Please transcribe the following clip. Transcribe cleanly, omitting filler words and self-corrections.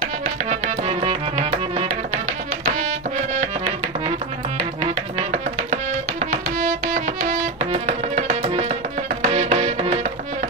(no speech)